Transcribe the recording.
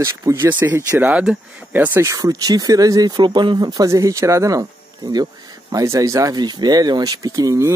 Que podia ser retirada, essas frutíferas ele falou para não fazer retirada não, entendeu? Mas as árvores velhas, umas pequenininhas.